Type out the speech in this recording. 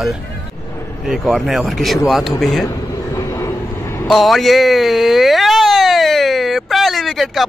एक और नए ओवर की शुरुआत हो गई है और ये पहली विकेट का।